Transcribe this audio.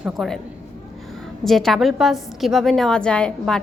করেন যে travel pass কীভাবে নেওয়া যায় বা।